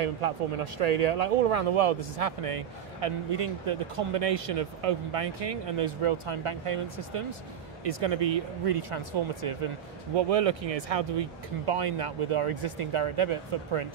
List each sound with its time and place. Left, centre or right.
0.0 s speech: right